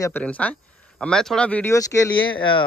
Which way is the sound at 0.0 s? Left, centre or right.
Centre.